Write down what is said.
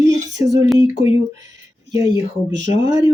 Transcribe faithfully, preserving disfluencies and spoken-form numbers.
З олійкою. Я їх обжарю.